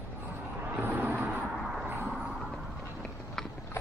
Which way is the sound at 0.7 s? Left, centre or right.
Right.